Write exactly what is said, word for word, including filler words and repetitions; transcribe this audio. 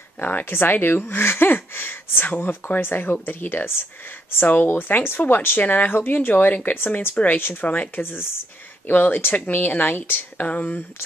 Because uh, I do. So, of course, I hope that he does. So, thanks for watching, and I hope you enjoyed and get some inspiration from it, because, well, it took me a night um,